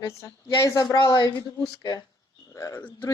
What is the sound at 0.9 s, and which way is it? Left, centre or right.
Speech, left.